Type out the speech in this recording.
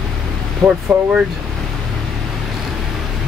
Port forward.